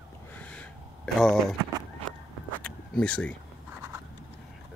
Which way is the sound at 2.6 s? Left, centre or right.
Centre.